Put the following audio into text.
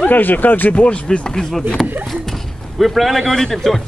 Как же борщ без воды? Вы правильно говорите, все.